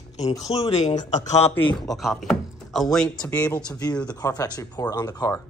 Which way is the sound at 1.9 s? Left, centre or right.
Centre.